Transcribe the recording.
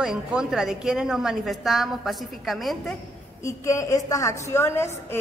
En contra de quienes nos manifestábamos pacíficamente y que estas acciones.